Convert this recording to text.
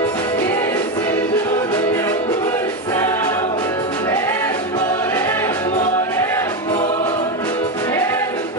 Que eu sinto no meu coração. É amor, é amor, é amor. É.